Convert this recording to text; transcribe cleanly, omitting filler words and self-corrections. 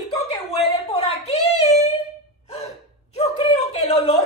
Que huele por aquí. Yo creo que el olor